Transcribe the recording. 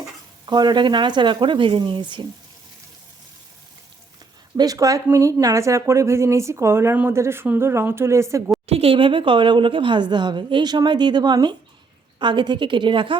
করলাটাকে নাড়াচাড়া করে ভেজে নিয়েছি। বেশ কয়েক মিনিট নাড়াচাড়া করে ভেজে নিয়েছি। করলার মধ্যে একটা সুন্দর রং চলে এসেছে। ঠিক এইভাবে করলাগুলোকে ভাজতে হবে। এই সময় দিয়ে দেবো আমি আগে থেকে কেটে রাখা।